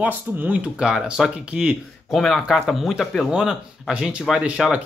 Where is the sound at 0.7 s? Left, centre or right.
Centre.